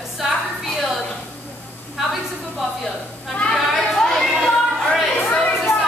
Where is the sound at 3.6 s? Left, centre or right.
Centre.